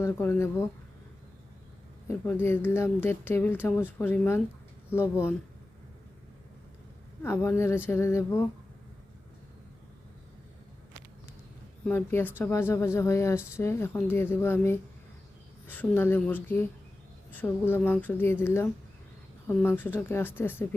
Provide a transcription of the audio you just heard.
করে নেব। এরপর দিয়ে দিলাম 1.5 টেবিল চামচ পরিমাণ লবণ। আবার নেড়ে ছেড়ে দেব। আমার পেঁয়াজটা ভাজা ভাজা হয়ে আসছে। এখন দিয়ে দেবো আমি সোনালি মুরগি। সবগুলো মাংস দিয়ে দিলাম। এখন মাংসটাকে আস্তে আস্তে।